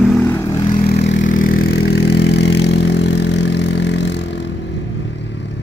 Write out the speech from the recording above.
(no speech)